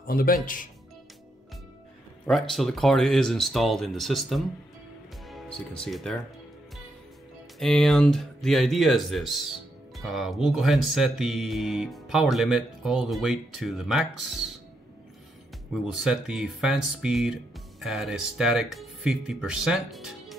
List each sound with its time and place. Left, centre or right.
0.0 s speech: left
2.2 s speech: centre
7.5 s speech: centre
15.7 s speech: centre